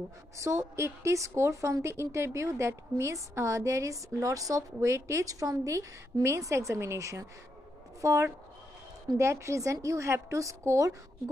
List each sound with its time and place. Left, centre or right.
0.4 s a woman's voice: right